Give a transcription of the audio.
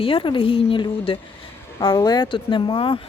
Є релігійні люди, але тут нема.